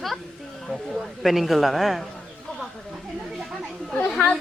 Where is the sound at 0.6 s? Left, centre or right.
Centre.